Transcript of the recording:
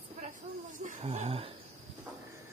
Ага.